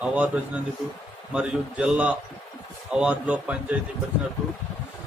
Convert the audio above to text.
Award వచ్చినందుకు మరియు జిల్లా అవార్డులో పంచాయతీకి వచ్చినట్టు.